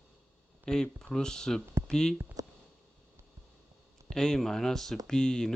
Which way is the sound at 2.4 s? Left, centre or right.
Right.